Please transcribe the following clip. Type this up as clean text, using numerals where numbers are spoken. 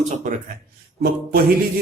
फरक आहे. मग पहिली जी